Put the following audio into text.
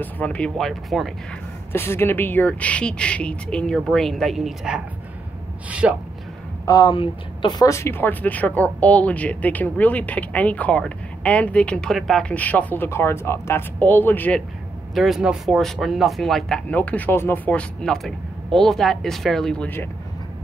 In front of people while you're performing. This is going to be your cheat sheet in your brain that you need to have. So, the first few parts of the trick are all legit. They can really pick any card, and they can put it back and shuffle the cards up. That's all legit. There is no force or nothing like that. No controls, no force, nothing. All of that is fairly legit.